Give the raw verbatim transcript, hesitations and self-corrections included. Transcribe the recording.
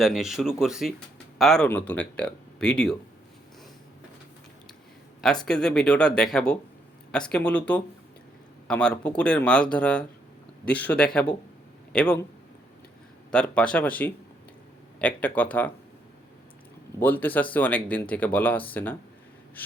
জানিয়ে শুরু করছি আরও নতুন একটা ভিডিও। আজকে যে ভিডিওটা দেখাবো, আজকে মূলত আমার পুকুরের মাছ ধরার দৃশ্য দেখাবো এবং তার পাশাপাশি একটা কথা বলতে চাচ্ছি, অনেক দিন থেকে বলা হচ্ছে না।